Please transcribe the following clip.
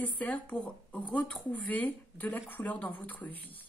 Nécessaire pour retrouver de la couleur dans votre vie.